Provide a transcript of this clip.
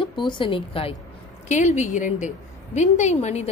பூசணிக்காய். கேள்வி 2. விந்தை மனித.